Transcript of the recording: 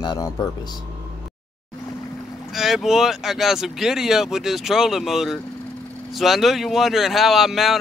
Not on purpose. Hey boy, I got some giddy up with this trolling motor. So I know you're wondering how I mount.